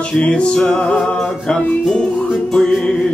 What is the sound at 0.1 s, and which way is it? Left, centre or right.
Music, left.